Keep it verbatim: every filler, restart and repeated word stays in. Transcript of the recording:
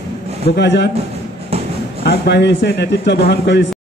বোকাজান আগবাঢ়ি আহিছে, নেতৃত্ব বহন কৰিছে।